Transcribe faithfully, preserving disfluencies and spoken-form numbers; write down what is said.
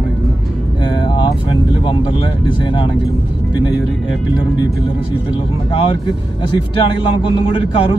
വരുന്നു. ആ ഫ്രണ്ടിൽ ബമ്പറിലെ ഡിസൈൻ ആണെങ്കിലും പിന്നെ ഈ ഒരു എ പില്ലറും ബി പില്ലറും സി പില്ലറും ഒക്കെ ആ ഒരു സ്വിഫ്റ്റ് ആണെങ്കിൽ നമുക്കൊന്നും കൂടി ഒരു കർവ്.